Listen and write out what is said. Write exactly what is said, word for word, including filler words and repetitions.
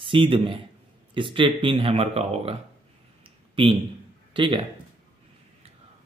सीध में straight pin hammer का होगा पिन, ठीक है।